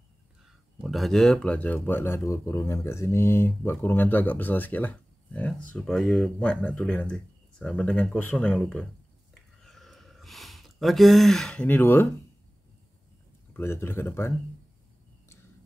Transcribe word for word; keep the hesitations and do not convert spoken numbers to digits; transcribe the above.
Mudah je, pelajar buatlah dua kurungan kat sini. Buat kurungan tu agak besar sikit lah, ya, supaya muat nak tulis nanti. Sama dengan kosong, jangan lupa. Okey, ini dua. Pelajar tulis kat depan.